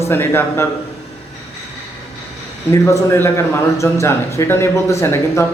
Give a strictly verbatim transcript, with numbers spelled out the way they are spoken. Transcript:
এটা আপনার নির্বাচন এলাকার মানুষজন জানে, সেটা নিয়ে বলতেছে না, কিন্তু।